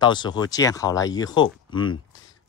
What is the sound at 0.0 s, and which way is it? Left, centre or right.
Speech, centre.